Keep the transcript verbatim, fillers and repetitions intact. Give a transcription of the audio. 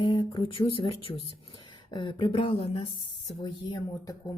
Кручусь, верчусь. Е, Прибрала на своєму такому.